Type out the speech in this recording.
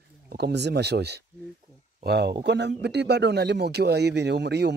Uko mzima shosh? Niko. Wow, uko na bidii bado unalima ukiwa hivi ni umri hii.